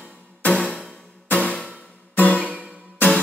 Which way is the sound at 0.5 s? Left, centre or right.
Centre.